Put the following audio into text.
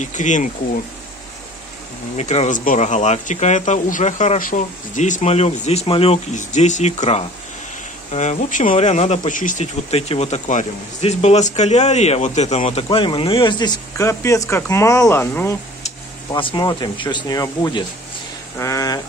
Икринку микроразбора Галактика, это уже хорошо. Здесь малек, здесь малек и здесь икра. В общем говоря, надо почистить вот эти вот аквариумы. Здесь была скалярия, вот этом вот аквариуме, но ее здесь капец как мало. Ну, посмотрим, что с нее будет.